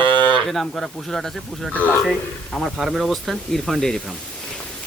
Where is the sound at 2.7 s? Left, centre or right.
Centre.